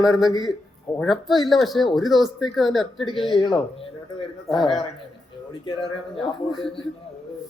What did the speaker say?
ആയിരുന്നെങ്കിൽ കുഴപ്പമില്ല, പക്ഷെ ഒരു ദിവസത്തേക്ക് തന്നെ ഒറ്റയടിക്ക് ചെയ്യണോ? മേലോട്ട് വരുന്ന തല ഇറങ്ങിയത് ഓടിക്കാൻ അറിയാമോ? ഞാൻ പോയിട്ട് തന്നെ ഇങ്ങനെ.